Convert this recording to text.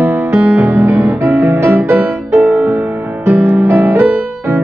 (no speech)